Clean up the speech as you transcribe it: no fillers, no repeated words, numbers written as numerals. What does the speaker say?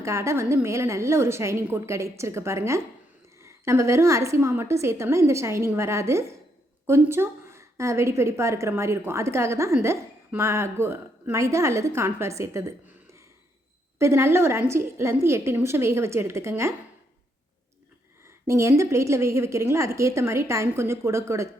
அடை வந்து மேலே நல்ல ஒரு ஷைனிங் கோட் கிடைச்சிருக்கு பாருங்கள். நம்ம வெறும் அரிசி மாவு மட்டும் சேர்த்தோம்னா இந்த ஷைனிங் வராது, கொஞ்சம் வெடிப்பெடிப்பாக இருக்கிற மாதிரி இருக்கும். அதுக்காக தான் அந்த மைதா அல்லது கார்ன்ஃப்ளவர் சேர்த்தது. இப்போ இது நல்ல ஒரு 5லேருந்து 8 நிமிஷம் வேக வச்சு எடுத்துக்கோங்க. நீங்கள் எந்த பிளேட்டில் வேக வைக்கிறீங்களோ அதுக்கேற்ற மாதிரி டைம் கொஞ்சம் கூட கூட.